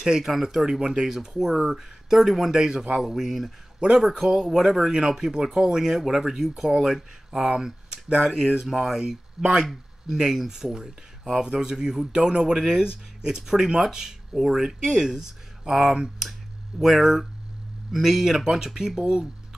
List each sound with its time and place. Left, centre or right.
0.0 s speech: centre
2.5 s speech: centre
6.8 s speech: centre
7.4 s speech: centre
12.1 s speech: right